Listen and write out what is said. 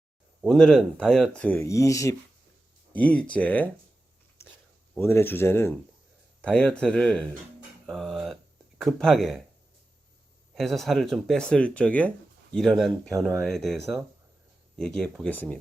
오늘은 다이어트 22일째. 오늘의 주제는 다이어트를 급하게 해서 살을 좀 뺐을 적에 일어난 변화에 대해서 얘기해 보겠습니다.